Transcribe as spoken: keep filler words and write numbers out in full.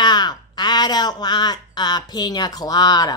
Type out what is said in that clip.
I don't want a pina colada.